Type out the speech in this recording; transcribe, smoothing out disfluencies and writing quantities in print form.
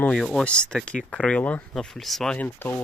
Ось такі крила на Volkswagen.